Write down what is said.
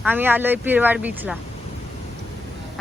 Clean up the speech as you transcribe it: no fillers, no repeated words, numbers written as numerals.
आम्ही आलोय पिरवाड बीचला.